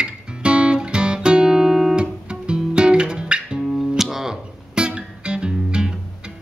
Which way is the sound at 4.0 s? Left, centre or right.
Centre.